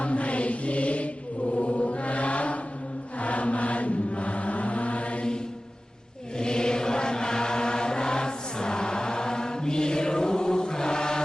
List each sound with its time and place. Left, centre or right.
0.0 s music: left
1.5 s mantra: left
3.2 s chant: left
6.4 s chant: left